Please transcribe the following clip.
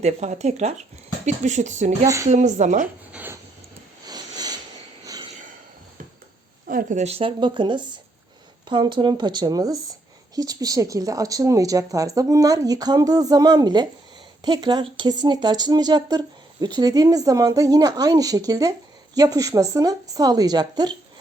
Defa tekrar bitmiş ütüsünü yaptığımız zaman arkadaşlar bakınız, pantolon paçamız hiçbir şekilde açılmayacak tarzda. Bunlar yıkandığı zaman bile tekrar kesinlikle açılmayacaktır. Ütülediğimiz zaman da yine aynı şekilde yapışmasını sağlayacaktır.